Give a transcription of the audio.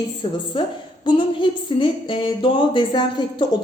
Sıvısı. Bunun hepsini doğal dezenfekte.